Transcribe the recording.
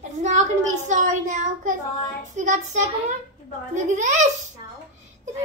It's not going to be sorry now because we got the second one. Look at this. No.